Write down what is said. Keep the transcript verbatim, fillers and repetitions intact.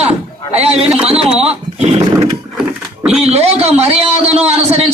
అయ్యా విను, మనము ఈ లోక మర్యాదను అనుసరించి.